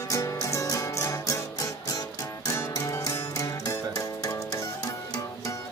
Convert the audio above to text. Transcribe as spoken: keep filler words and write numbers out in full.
(no speech)